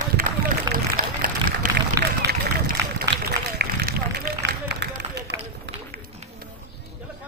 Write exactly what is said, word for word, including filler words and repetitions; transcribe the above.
मुलं घडवत नाही, तर आपल्यासारख्यांना सुद्धा त्यांनी घडवलं. चांगले चांगले विद्यार्थी या शाळेत. त्याला.